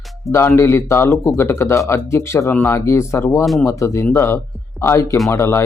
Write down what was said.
ದಾಂಡೇಲಿ ತಾಲೂಕು ಘಟಕದ ಅಧ್ಯಕ್ಷರನ್ನಾಗಿ ಸರ್ವಾನುಮತದಿಂದ ಆಯ್ಕೆ ಮಾಡಲಾಯಿತು.